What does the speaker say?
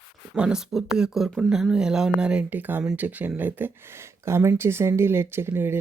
మనస్ఫూర్తిగా కోరుకుంటున్నాను. ఎలా ఉన్నారేంటి కామెంట్ సెక్షన్లో అయితే కామెంట్ చేసేయండి. లేట్ చేయకుండా వీడియో.